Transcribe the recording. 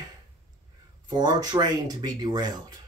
For our train to be derailed.